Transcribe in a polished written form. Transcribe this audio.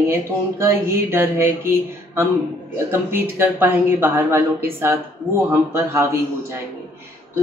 हैं, तो उनका ये डर है कि हम compete कर पाएंगे बाहर वालों के साथ, वो हम पर हावी हो जाएंगे। तो।